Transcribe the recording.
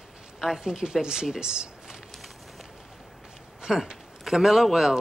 I think you'd better see this. Camilla Wells.